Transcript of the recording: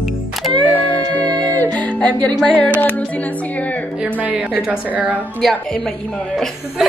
Hey! I'm getting my hair done. Rosina's here. In my hairdresser era. Yeah, in my emo era.